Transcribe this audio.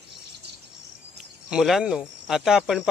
मुलांनो, आता आपण.